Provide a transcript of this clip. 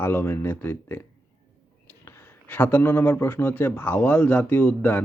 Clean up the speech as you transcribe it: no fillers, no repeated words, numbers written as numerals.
আলমের নেতৃত্বে। 57 নম্বর প্রশ্ন হচ্ছে ভাওয়াল জাতীয় উদ্যান।